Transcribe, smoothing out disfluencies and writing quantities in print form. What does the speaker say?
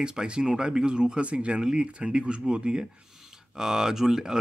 एक spicy note आए, because रूखस एक जनरली एक ठंडी खुशबू होती है जो।